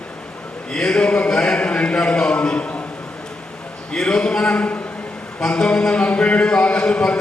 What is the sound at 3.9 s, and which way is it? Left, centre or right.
A man's voice, centre.